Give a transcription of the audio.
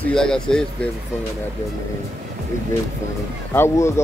See, like I said, it's very fun out there, man. It's very fun. I would go.